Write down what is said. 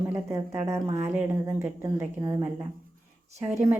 തീർത്ഥാടകർ മാലയിടുന്നതും കെട്ടുനിറയ്ക്കുന്നതുമെല്ലാം. ശബരിമല.